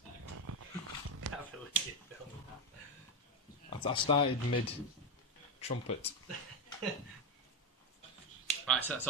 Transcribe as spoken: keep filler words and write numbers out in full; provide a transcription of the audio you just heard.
Can't believe you're filming that. I, I started mid trumpet. Right, so that's